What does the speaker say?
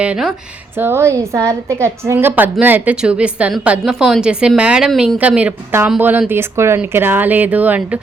So ఈసారి అయితే ఖచ్చితంగా పద్మ అయితే చూపిస్తాను. పద్మ ఫోన్ చేసి, మేడం ఇంకా మీరు తాంబూలం తీసుకోవడానికి రాలేదు అంటూ.